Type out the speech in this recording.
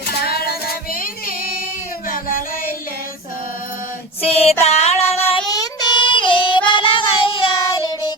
ತಾಳದ ಬೀದಿ ಬಗಲೈಲೆ ಸೀತಾಳದ ಬಿಂದಿಗೆ ಬಲಗೈಯಲಿಡಿ.